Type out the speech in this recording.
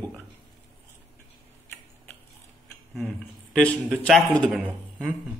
Taste ಉಂಟು. ಚಾ ಕುಡಿದು ಬನ್ನುವ.